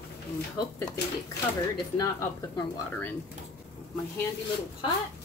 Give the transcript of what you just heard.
And hope that they get covered. If not, I'll put more water in. My handy little pot.